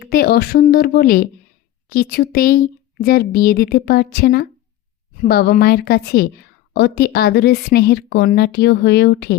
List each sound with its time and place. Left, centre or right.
0.0 s a woman's voice: left